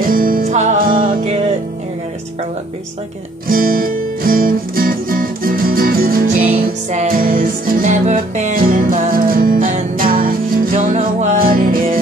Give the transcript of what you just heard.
Pocket. I gotta scroll up here a second. James says, I've never been in love and I don't know what it is.